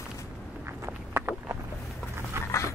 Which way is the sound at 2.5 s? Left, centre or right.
Left.